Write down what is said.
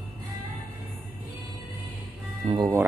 Enggo.